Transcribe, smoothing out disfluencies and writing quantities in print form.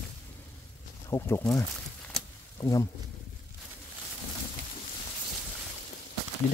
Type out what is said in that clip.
Hút chuột nữa. Cũng ngâm. Đi.